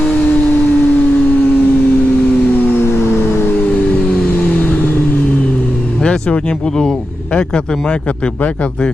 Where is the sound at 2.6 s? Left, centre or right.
Left.